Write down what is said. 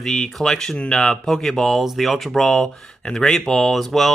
The collection Pokeballs, the Ultra Ball and the Great Ball, as well.